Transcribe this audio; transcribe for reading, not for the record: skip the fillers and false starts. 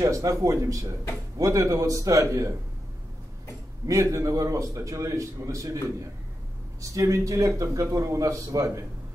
Сейчас находимся. Вот эта вот стадия медленного роста человеческого населения с тем интеллектом, который у нас с вами.